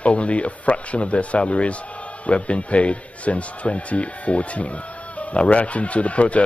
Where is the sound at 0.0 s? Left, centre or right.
Left.